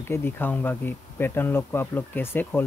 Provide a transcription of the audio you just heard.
के दिखाऊंगा कि पैटर्न लॉक को आप लोग कैसे खोल।